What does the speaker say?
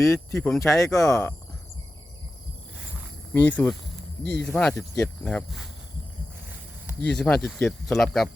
ที่ผมใช้ก็ มีสูตร 25.7 นะครับ 25.7 สลับกับ